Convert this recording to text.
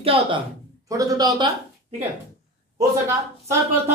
क्या होता है? छोटा छोटा होता है, ठीक है, हो सका। सर्वप्रथम।